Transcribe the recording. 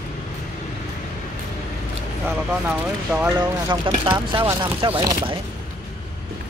Rồi bà con nào có cầu alo nha, 088 635 6707.